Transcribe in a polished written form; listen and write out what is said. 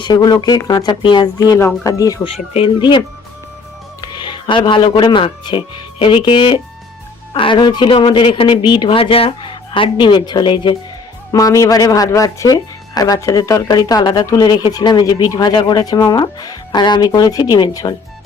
সেগুলোকে কাঁচা পেঁয়াজ দিয়ে, লঙ্কা দিয়ে, সর্ষের তেল দিয়ে আর ভালো করে মাখছে। এদিকে আর হয়েছিল আমাদের এখানে বিট ভাজা আর ডিমের ঝোল। এই যে মামি এবারে ভাত বাড়ছে, আর বাচ্চাদের তরকারি তো আলাদা তুলে রেখেছিলাম। এই যে বিট ভাজা করেছে মামা, আর আমি করেছি ডিমের ঝোল।